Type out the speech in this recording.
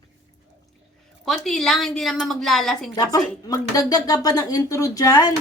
Konti lang, hindi naman maglalasing Dapat kasi. magdagdag ka pa ng intro dyan.